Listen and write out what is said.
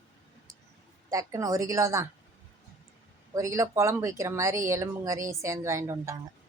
டக்குன்னு 1 கிலோ தான், 1 கிலோ குழம்பு வைக்கிற மாதிரி எலும்புங்கறியும் சேர்ந்து வாங்கிட்டு வந்துட்டாங்க.